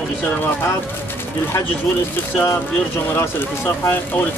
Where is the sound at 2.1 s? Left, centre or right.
Left.